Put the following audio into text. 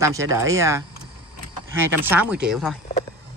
Tâm sẽ để 260 triệu thôi.